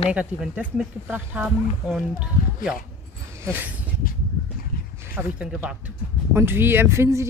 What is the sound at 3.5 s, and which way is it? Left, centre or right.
Speech, right.